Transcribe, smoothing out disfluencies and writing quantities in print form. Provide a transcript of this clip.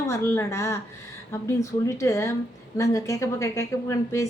வரலடா அப்படின்னு சொல்லிட்டு நாங்கள் கேட்க பக்க கேட்க பக்கன்னு பேசி.